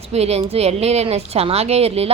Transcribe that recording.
Experience. ಎಳ್ನೀರೇನು ಅಷ್ಟು ಚೆನ್ನಾಗೇ ಇರಲಿಲ್ಲ.